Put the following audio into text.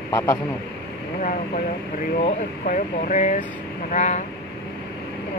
Patas ngono. Ora kaya Brio, kaya Polres, Merak.